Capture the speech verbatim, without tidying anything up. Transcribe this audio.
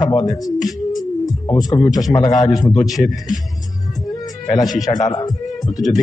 बहुत देर से। और उसको भी वो चश्मा लगाया जिसमें दो छेद थे, पहला शीशा डाला तो तुझे।